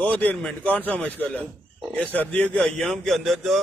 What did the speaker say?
2-3 minute कौन सा मुश्किल है? ये सर्दियों के अय्याम के अंदर तो।